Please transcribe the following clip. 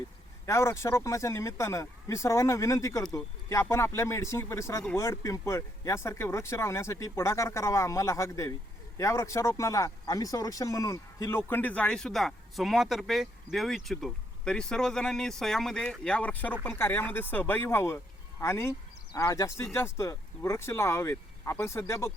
या वृक्षारोपणाच्या निमित्तानं मी सर्वांना विनंती करतो की आपण आपल्या मेडशिंगी परिसरात वड, पिंपळ यासारखे वृक्ष लावण्यासाठी पुढाकार करावा, आम्हाला हाक द्यावी. या वृक्षारोपणाला आम्ही संरक्षण म्हणून ही लोखंडी जाळीसुद्धा समूहातर्फे देऊ इच्छितो. तरी सर्वजणांनी सयामध्ये या वृक्षारोपण कार्यामध्ये सहभागी व्हावं आणि जास्तीत जास्त वृक्ष लावावेत. आपण सध्या बघ.